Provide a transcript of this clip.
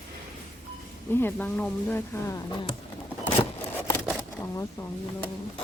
มีเห็ดนางนมด้วยค่ะเนี่ย กล่องละ2 ยูโร